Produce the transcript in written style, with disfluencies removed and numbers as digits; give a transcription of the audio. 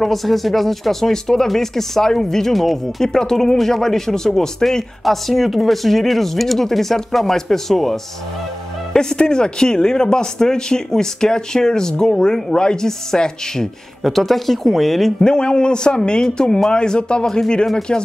Para você receber as notificações toda vez que sai um vídeo novo. E para todo mundo já vai deixando o seu gostei, assim o YouTube vai sugerir os vídeos do Tênis Certo para mais pessoas. Esse tênis aqui lembra bastante o Skechers GOrun Ride 7. Eu tô até aqui com ele. Não é um lançamento, mas eu tava revirando aqui as